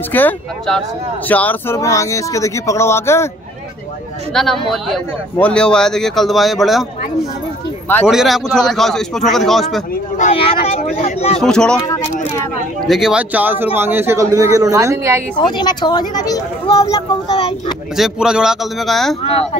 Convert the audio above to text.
इसके 400 रुपये मांगे इसके। देखिए पकड़ो आके। ना ना मोल लिया हुआ, मोल लिया हुआ है। देखिए कल दवाई बड़े छोड़िए रहे आपको, छोड़ के दिखाओ इसको, छोड़ के दिखाओ इस पे, इसको छोड़ो। देखिए भाई 400 रुपये मांगे इसके कल के लोने ने। अच्छा ये पूरा जोड़ा कल का है।